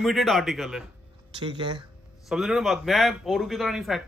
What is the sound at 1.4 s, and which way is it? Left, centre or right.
Speech, centre.